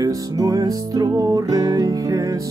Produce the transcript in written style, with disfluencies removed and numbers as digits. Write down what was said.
Es nuestro Rey Jesús.